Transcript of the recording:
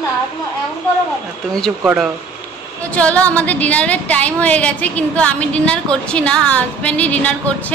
তুমি চুপ করো। তো চলো, আমাদের ডিনারের টাইম হয়ে গেছে, কিন্তু আমি ডিনার করছি না, হাজব্যান্ডই ডিনার করছে।